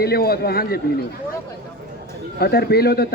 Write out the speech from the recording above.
પી લેવો અથવા સાંજે પી લેવો. અત્યારે પી લો તો.